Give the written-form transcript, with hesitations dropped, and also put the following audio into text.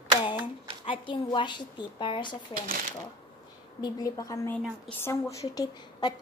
Pen, at yung washi tape para sa friend ko. Bibili pa kami ng isang washi tape at